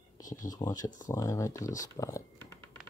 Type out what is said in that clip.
So just watch it fly right to the spot.